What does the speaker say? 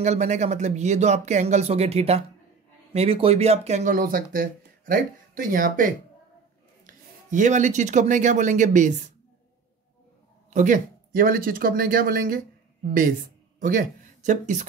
Angle बनेगा, मतलब ये दो आपके एंगल्स हो गए थीटा, मे भी कोई भी आपके एंगल हो सकते हैं, राइट। तो यहाँ पे ये वाली चीज को अपने क्या बोलेंगे, बेस। ओके, ये वाली चीज को अपने क्या बोलेंगे, बेस। ओके, जब इसको